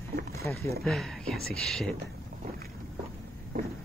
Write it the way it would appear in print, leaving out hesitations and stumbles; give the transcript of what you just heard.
I can't see a thing. I can't see shit.